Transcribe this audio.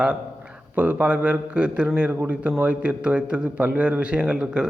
அப்போது பல பேருக்கு திருநீர் குடித்து நோய் தீர்த்து வைத்தது பல்வேறு விஷயங்கள் இருக்கிறது.